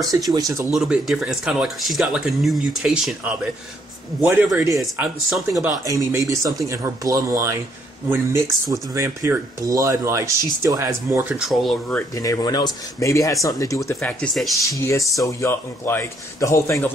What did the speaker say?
Situation is a little bit different. It's kind of like she's got like a new mutation of it. Whatever it is, something about Amy, maybe it's something in her bloodline when mixed with vampiric blood, like she still has more control over it than everyone else. Maybe it has something to do with the fact is that she is so young. Like the whole thing of